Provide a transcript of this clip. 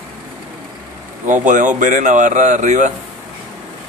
Como podemos ver en la barra de arriba.